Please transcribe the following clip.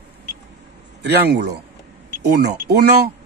Triángulo 1, 1.